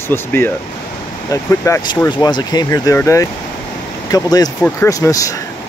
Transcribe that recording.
Supposed to be at. A quick backstory is why I came here the other day. A couple days before Christmas,